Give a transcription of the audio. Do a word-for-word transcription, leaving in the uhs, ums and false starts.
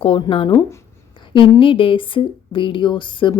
అనుకుంటున్నాను. ఇన్ని days videos.